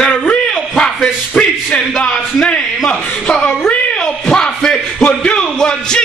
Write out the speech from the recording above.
That a real prophet speaks in God's name. A real prophet will do what Jesus